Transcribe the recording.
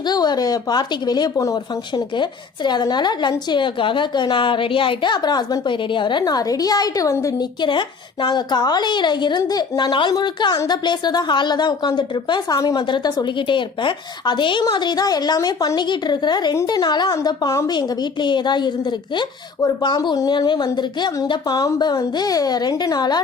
ஒரு பார்ட்டிக்கு வெளியே போகணும், ஒரு ஃபங்க்ஷனுக்கு. சரி, அதனால் லஞ்சுக்காக நான் ரெடி ஆகிட்டு அப்புறம் ஹஸ்பண்ட் போய் ரெடி ஆகிறேன். நான் ரெடி ஆகிட்டு வந்து நிற்கிறேன். நாங்கள் காலையில் இருந்து நான் நாள் முழுக்க அந்த பிளேஸில் தான், ஹாலில் தான் உட்காந்துட்டு இருப்பேன். சாமி மந்திரத்தை சொல்லிக்கிட்டே இருப்பேன். அதே மாதிரி தான் எல்லாமே பண்ணிக்கிட்டு இருக்கிறேன். 2 நாளாக அந்த பாம்பு எங்கள் வீட்லேயே தான் இருந்திருக்கு. ஒரு பாம்பு உண்மையாலுமே வந்திருக்கு. அந்த பாம்பை வந்து 2 நாளாக.